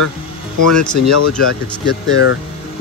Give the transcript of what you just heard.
Hornets and yellow jackets get their